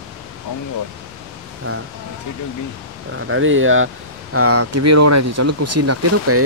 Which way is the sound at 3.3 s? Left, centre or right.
Right.